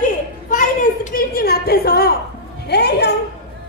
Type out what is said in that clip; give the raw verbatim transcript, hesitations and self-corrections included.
파이낸스 빌딩 앞에서 대형.